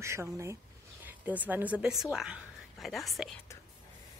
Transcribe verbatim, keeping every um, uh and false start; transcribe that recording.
Chão, né? Deus vai nos abençoar, vai dar certo.